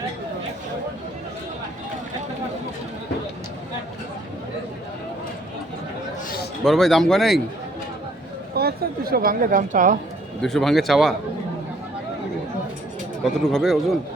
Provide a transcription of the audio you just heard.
বড় ভাই, দাম কয় নাই? 200 ভাঙে দাম চাওয়া। 200 ভাঙে চাওয়া। কতটুকু হবে ওজন?